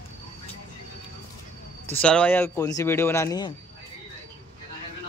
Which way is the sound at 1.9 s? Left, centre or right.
Centre.